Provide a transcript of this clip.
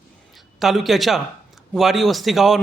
तालुक्याच्या वाडी वस्ती गावांवर.